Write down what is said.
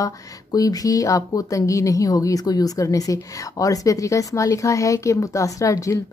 कोई भी आपको तंगी नहीं होगी इसको यूज़ करने से। और इस पर तरीका इस्तेमाल लिखा है कि मुतासरा जिल्द।